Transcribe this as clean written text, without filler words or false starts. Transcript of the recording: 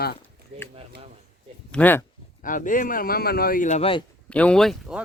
હે. આ બે મારા મામા નો આવી ગયેલા ભાઈ. એવું હોય.